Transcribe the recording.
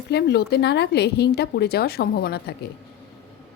Flame লোতে না রাখলে হিংটা পুড়ে যাওয়ার সম্ভাবনা থাকে।